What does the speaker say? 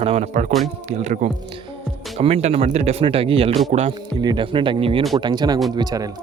ಹಣವನ್ನು ಪಡ್ಕೊಳ್ಳಿ. ಎಲ್ರಿಗೂ ಕಮೆಂಟನ್ನು ಮಾಡಿದರೆ ಡೆಫಿನೆಟಾಗಿ ಎಲ್ಲರೂ ಕೂಡ ಇಲ್ಲಿ ಡೆಫಿನೆಟಾಗಿ ನೀವೇನು ಕೂಡ ಟೆನ್ಷನ್ ಆಗುವಂಥ ವಿಚಾರ ಇಲ್ಲ.